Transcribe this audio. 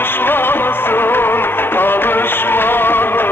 Alışmalısın, alışmalısın.